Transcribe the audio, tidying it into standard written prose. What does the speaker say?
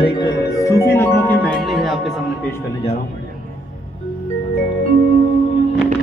एक सूफी नगमों की मेडली है आपके सामने पेश करने जा रहा हूँ।